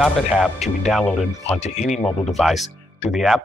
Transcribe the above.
Stopit app can be downloaded onto any mobile device through the App